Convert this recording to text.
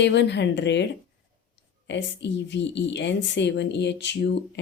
700 SEVEN 7 HU.